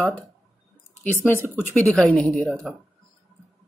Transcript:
इसमें से कुछ भी दिखाई नहीं दे रहा था।